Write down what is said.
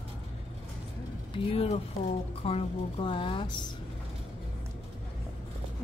Beautiful carnival glass.